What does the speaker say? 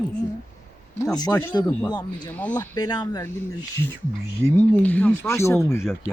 Musun? Tamam, Bu üç kelimeyi mi başladım bak. kullanmayacağım. Allah belamı ver bilmiyorum. Hiç yeminle ilgili hiçbir şey Tamam, başladım. olmayacak.